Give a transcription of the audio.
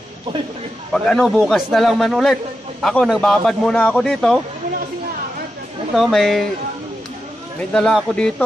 Pag ano, bukas na lang man ulit. Ako, nagbabad muna ako dito. Ito, may dala ako dito.